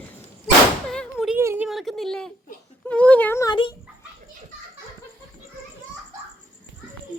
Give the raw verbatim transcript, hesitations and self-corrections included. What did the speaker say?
മുടി കരിഞ്ഞു മണക്കുന്നില്ലേ? ഓ, ഞാൻ മതി.